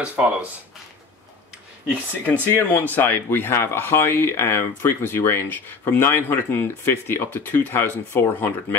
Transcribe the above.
As follows. You can see on one side we have a high frequency range from 950 up to 2400